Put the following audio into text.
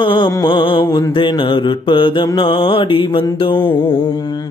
அம்மா உந்தன் அருட்பதம் நாடி வந்தோம்.